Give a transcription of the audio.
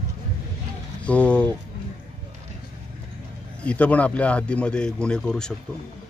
तो इथं पण आपल्या हद्दीमध्ये गुन्हे करू शकतो.